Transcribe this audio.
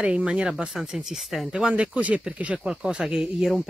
In maniera abbastanza insistente. Quando è così è perché c'è qualcosa che gli rompe.